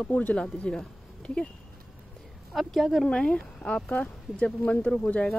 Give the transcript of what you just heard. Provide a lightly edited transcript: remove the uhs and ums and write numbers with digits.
कपूर जला दीजिएगा, ठीक है। अब क्या करना है, आपका जब मंत्र हो जाएगा।